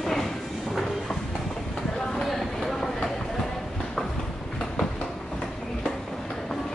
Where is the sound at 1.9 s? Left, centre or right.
Centre.